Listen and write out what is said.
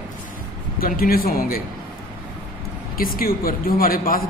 Continuous होंगे किसके ऊपर, जो हमारे पास।